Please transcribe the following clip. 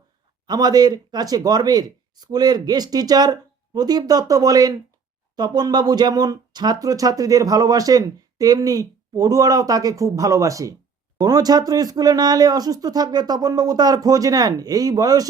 আমাদের কাছে গর্বের। স্কুলের গেস্ট টিচার প্রদীপ দত্ত বলেন, তপনবাবু যেমন ছাত্রছাত্রীদের ভালোবাসেন, তেমনি পড়ুয়ারাও তাকে খুব ভালোবাসে। কোনো ছাত্র স্কুলে না এলে, অসুস্থ থাকলে তপনবাবু তার খোঁজ নেন। এই বয়স।